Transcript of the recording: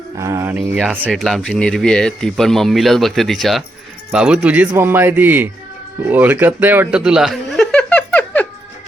आणि या साईडला आमची निर्वी आहे, ती पण मम्मीलाच बघते तिच्या. बाबू, तुझीच मम्मा आहे ती, ओळखत नाही वाटतं तुला.